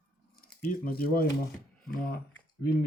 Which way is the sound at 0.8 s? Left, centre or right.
Left.